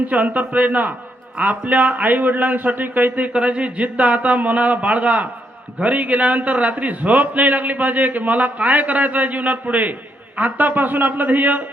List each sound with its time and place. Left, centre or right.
0.1 s a man's voice: right